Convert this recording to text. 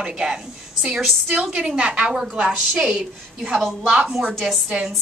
Again. So you're still getting that hourglass shape. You have a lot more distance.